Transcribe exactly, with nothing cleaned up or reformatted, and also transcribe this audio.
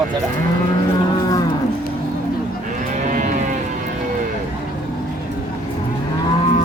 বাচ্চাটা।